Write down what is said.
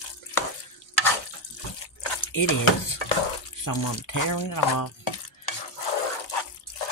It is. So I'm tearing it off.